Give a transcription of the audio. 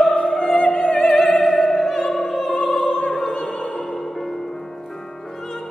(no speech)